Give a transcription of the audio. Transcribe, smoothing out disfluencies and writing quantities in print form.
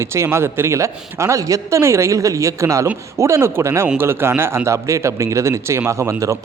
நிச்சயமாக தெரியல. ஆனால் எத்தனை ரயில்கள் இயக்குனாலும் உடனுக்குடனே உங்களுக்கான அந்த அப்டேட் அப்படிங்கிறது நிச்சயமாக வந்துடும்.